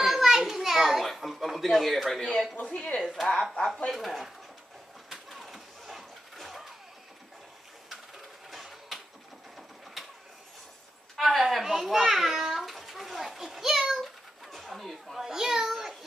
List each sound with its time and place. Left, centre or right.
0.0 s children playing: centre
1.7 s speech: centre
2.1 s speech: left
3.0 s speech: centre
3.6 s speech: centre
3.9 s speech: centre
5.1 s a sound: centre
8.5 s a sound: centre
11.1 s a child's voice: centre
14.0 s bird: centre
15.1 s a sound: centre